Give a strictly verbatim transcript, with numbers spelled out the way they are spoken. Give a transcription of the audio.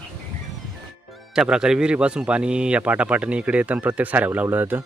अशा प्रकारे विहिरीपासून पाणी या पाटापाटाने इकडे येतं आणि प्रत्येक साऱ्यावर लावलं जातं.